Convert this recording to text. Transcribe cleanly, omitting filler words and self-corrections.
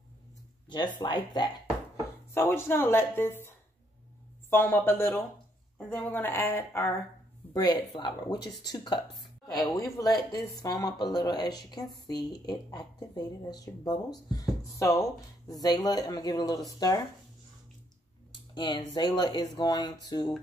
Just like that. So we're just gonna let this foam up a little, and then we're gonna add our bread flour, which is 2 cups. Okay, we've let this foam up a little. As you can see, it activated as your bubbles. So Zaila, I'm gonna give it a little stir. And Zaila is going to